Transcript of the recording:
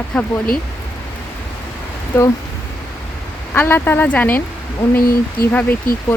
কথা বলি। তো আল্লাহ তাআলা জানেন উনি কিভাবে কি।